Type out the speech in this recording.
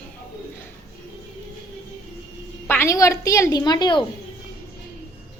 पाणी वरती येईल, धीमा ठेव.